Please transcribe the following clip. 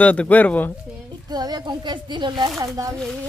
Todo tu cuerpo. Sí. ¿Y todavía con qué estilo le has al David ahí?